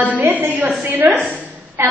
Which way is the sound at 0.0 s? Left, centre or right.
Right.